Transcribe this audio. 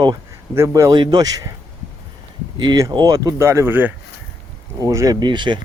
Дебелий дощ. І о, тут далі вже більше.